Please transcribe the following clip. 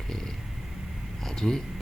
เค ทีนี้